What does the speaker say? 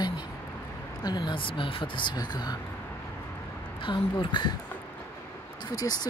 Ale nas zbaw ode złego. Hamburg, 20.